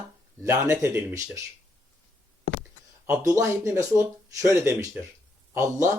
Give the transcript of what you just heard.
Lanet edilmiştir. Abdullah İbni Mesud şöyle demiştir. Allah